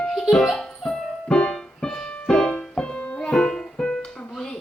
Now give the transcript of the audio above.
아, 뭐지?